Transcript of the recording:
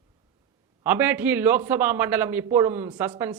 അമേഠി ലോക്സഭാ മണ്ഡലം ഇപ്പോഴും സസ്പെൻസ്.